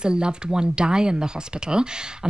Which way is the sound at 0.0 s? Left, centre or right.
Right.